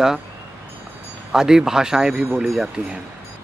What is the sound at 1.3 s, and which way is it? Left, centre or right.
Speech, centre.